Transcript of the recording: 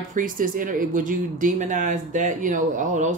Priestess, would you demonize that? You know, oh, those